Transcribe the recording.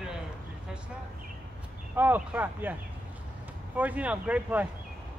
Did you touch that? Oh crap, yeah. 14 up, great play.